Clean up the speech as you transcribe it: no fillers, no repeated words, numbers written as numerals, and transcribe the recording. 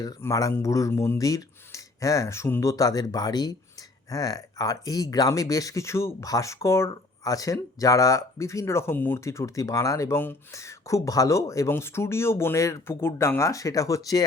মারাংবুরুর মন্দির, হ্যাঁ, সুন্দর তাদের বাড়ি। হ্যাঁ, আর এই গ্রামে বেশ কিছু ভাস্কর আছেন যারা বিভিন্ন রকম মূর্তি টুর্তি বানান এবং খুব ভালো। এবং স্টুডিও বনের পুকুরডাঙ্গা, সেটা হচ্ছে।